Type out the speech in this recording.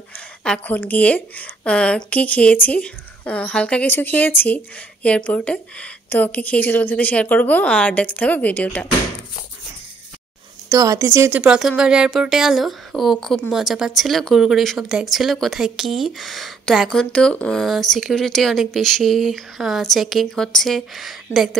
এখন গিয়ে কি খেয়েছি, হালকা কিছু খেয়েছি এয়ারপোর্টে, তো কি খেয়েছি তোমাদের সাথে শেয়ার করবো, আর দেখতে থাকো ভিডিওটা। তো আদি যেহেতু প্রথমবার এয়ারপোর্টে এলো, ও খুব মজা পাচ্ছিলো, ঘুরে ঘুরে সব দেখছিলো কোথায় কি। তো এখন তো সিকিউরিটি অনেক বেশি চেকিং হচ্ছে, দেখতে।